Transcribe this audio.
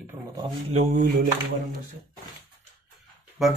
पर बता लो व्यू लो ले एक बार अंदर से। बाकी।